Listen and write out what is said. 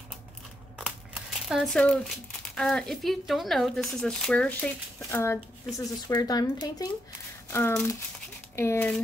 If you don't know, this is a square shape, this is a square diamond painting, and